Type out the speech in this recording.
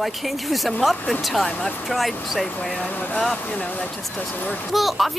I can't use them up in time. I've tried Safeway and I thought, oh, you know, that just doesn't work. Well, obviously.